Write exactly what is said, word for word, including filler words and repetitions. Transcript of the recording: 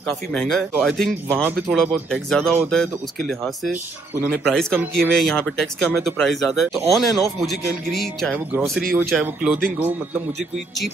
काफ़ी महंगा है। तो I think वहाँ पे थोड़ा बहुत टैक्स ज़्यादा होता है, तो उसके लिहाज से उन्होंने प्राइस कम किए हुए हैं। यहाँ पे टैक्स कम है तो प्राइस ज़्यादा है। तो on end of मुझे कैलगरी, चाहे वो ग्रोसरी हो चाहे वो क्लोथिंग हो, मतलब मुझे कोई चीप।